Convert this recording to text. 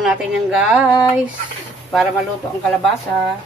Natin yan guys, para maluto ang kalabasa.